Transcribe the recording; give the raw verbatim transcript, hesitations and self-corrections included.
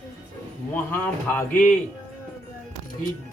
মহাভাগে।